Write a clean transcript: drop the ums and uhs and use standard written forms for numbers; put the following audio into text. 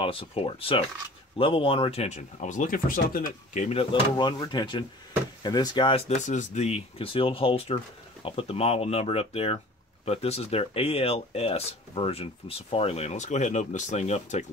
Lot of support. So, level 1 retention. I was looking for something that gave me that level 1 retention. And this, guys, this is the concealed holster. I'll put the model number up there. But this is their ALS version from Safariland. Let's go ahead and open this thing up and take a